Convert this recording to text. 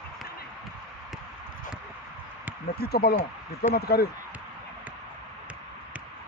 Maîtrise ton ballon, le notre carré.